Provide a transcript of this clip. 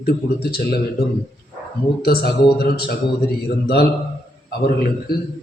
விட்டு கொடுத்து செல்ல வேண்டும். மூத்த சகோதரன் சகோதரி இருந்தால் அவர்களுக்கு.